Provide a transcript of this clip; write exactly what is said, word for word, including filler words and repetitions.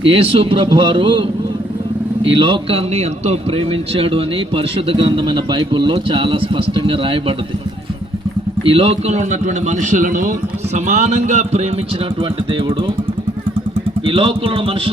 యేసు ప్రభువారు ఈ లోకాన్ని ఎంతో ప్రేమించాడు అని పరిశుద్ధ గ్రంథమైన బైబిల్లో చాలా స్పష్టంగా రాయబడ్డది. ఈ లోకంలో ఉన్నటువంటి మనుషులను సమానంగా ప్రేమించినటువంటి దేవుడు ఈ లోకంలో మనుషులు.